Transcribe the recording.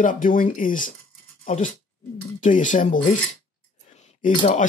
Up doing is I'll just deassemble this. Is I